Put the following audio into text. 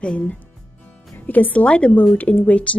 You can select the mode in which